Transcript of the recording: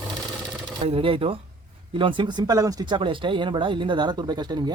ಇದು ರೆಡಿ ಆಯಿತು. ಇಲ್ಲಿ ಒಂದು ಸಿಂಪಲ್ ಆಗಿ ಒಂದು ಸ್ಟಿಚ್ ಹಾಕೊಳ್ಳಿ ಅಷ್ಟೇ, ಏನು ಬೇಡ. ಇಲ್ಲಿಂದ ದಾರ ತೂರ್ಬೇಕಷ್ಟೇ ನಿಮಗೆ.